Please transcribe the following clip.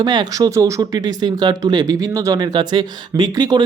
164টি সিম card তুলে বিভিন্ন জনের কাছে বিক্রি করে।